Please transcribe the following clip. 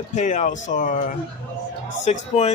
Payouts are 6.